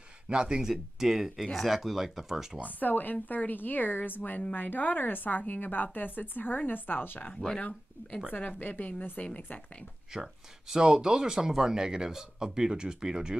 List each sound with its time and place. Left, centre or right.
0.3 s speech: centre
0.6 s speech: centre
2.7 s a woman's voice: left
7.3 s speech: centre
8.3 s a woman's voice: left
10.1 s speech: centre